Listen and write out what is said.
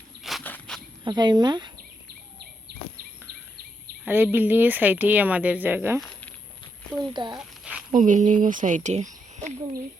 ফাইমা, আর এই বিল্ডিংয়ের সাইডেই আমাদের জায়গা। কোনটা? ও বিল্ডিংয়ের সাইডে। ওগুলি।